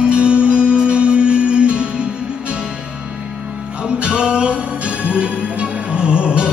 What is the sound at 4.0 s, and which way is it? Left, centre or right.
Music, right.